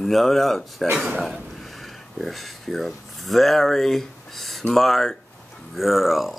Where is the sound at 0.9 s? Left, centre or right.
Right.